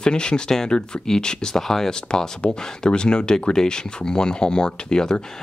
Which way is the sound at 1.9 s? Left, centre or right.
Centre.